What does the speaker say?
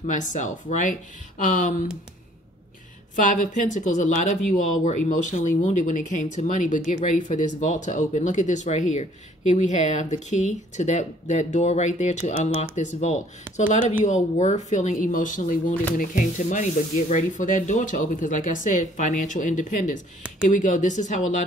Myself, right? Five of Pentacles. A lot of you all were emotionally wounded when it came to money, but get ready for this vault to open. Look at this right here. Here we have the key to that door right there to unlock this vault. So a lot of you all were feeling emotionally wounded when it came to money, but get ready for that door to open because, like I said, financial independence. Here we go. This is how a lot